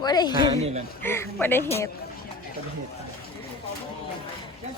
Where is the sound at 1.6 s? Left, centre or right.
Centre.